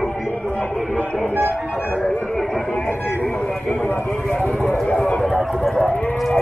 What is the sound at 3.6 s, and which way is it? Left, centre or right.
Speech, left.